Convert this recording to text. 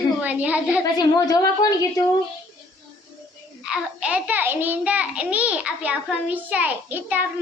મને યાદ. પછી મોં ધોવા કોણ ગયું તું? એ તો એની અંદર નહીં, આપણી આંખો મિસાય એ તો.